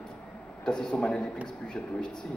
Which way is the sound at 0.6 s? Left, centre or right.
Centre.